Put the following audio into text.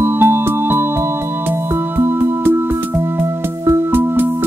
(no speech)